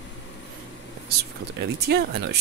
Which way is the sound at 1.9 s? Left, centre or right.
Right.